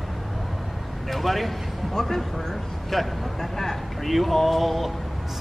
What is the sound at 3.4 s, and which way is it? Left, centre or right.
Speech, centre.